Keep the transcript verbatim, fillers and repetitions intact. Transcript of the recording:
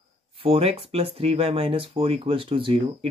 Four x plus three y minus four equals to zero.